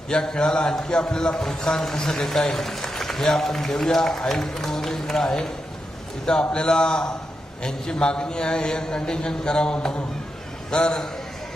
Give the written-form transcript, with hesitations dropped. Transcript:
या खेळाला आणखी आपल्याला प्रोत्साहन कसं देता येईल हे आपण देऊया. आयुक्त महोदय इकडं आहे, इथं आपल्याला यांची मागणी आहे एअर कंडिशन करावं म्हणून, तर.